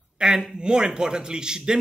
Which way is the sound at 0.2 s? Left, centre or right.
Centre.